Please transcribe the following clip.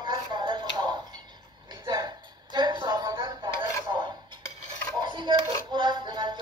Keadaan pesawat. Ini James melaporkan keadaan pesawat. Oksigen berkurang dengan.